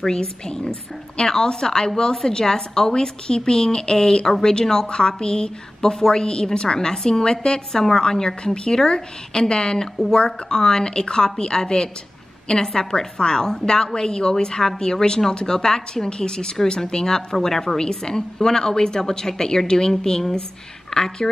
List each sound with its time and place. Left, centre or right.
0.0 s a woman's voice: centre
7.7 s a woman's voice: centre